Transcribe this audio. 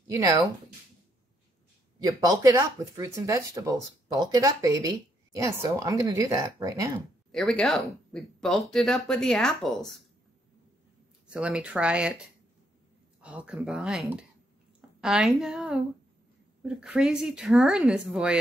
You know, you bulk it up with fruits and vegetables. Bulk it up, baby. Yeah, so I'm going to do that right now. There we go. We bulked it up with the apples. So let me try it all combined. I know. What a crazy turn this voyage.